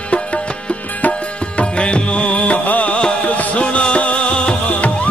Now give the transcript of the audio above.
تینوں حال سناواں۔